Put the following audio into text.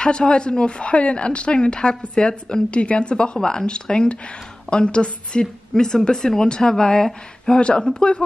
Ich hatte heute nur voll den anstrengenden Tag bis jetzt und die ganze Woche war anstrengend. Und das zieht mich so ein bisschen runter, weil wir heute auch eine Prüfung